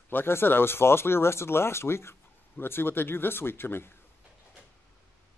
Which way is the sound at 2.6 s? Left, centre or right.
Left.